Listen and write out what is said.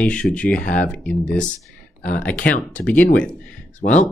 Should you have in this account to begin with? Well,